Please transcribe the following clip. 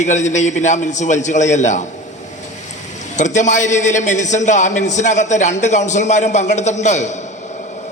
കഴിഞ്ഞിട്ടുണ്ടെങ്കിൽ പിന്നെ ആ മിനിറ്റ്സ് വലിച്ചു കളയല്ല. കൃത്യമായ രീതിയിൽ മിനിറ്റ്സ് ഉണ്ട്. ആ മിനിറ്റ്സിനകത്ത് രണ്ട് കൗൺസിലർമാരും പങ്കെടുത്തിട്ടുണ്ട്.